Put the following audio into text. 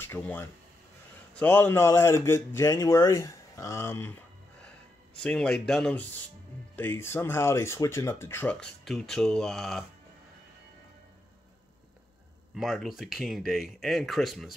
Extra one. So all in all, I had a good January. Seemed like Dunham's, they somehow switching up the trucks due to Martin Luther King Day and Christmas.